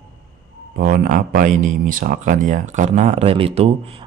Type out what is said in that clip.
Pohon apa ini misalkan ya, karena rel itu